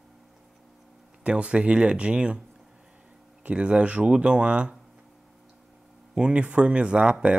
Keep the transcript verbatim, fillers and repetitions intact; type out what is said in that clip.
Tem um serrilhadinho que eles ajudam a uniformizar a peça.